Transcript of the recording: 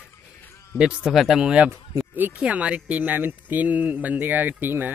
Dips तो ख़त्म हुए, अब एक ही हमारी टीम है, I mean 3 बंदे का टीम है।